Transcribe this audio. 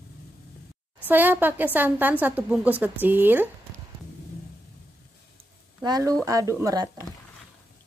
Saya pakai santan satu bungkus kecil. Lalu aduk merata.